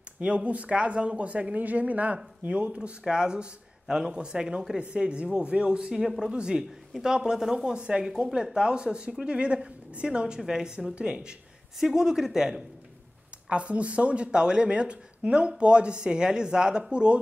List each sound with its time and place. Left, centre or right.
0.2 s speech: right
13.5 s speech: right